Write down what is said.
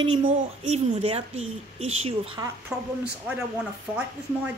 Anymore, even without the issue of heart problems, I don't want to fight with my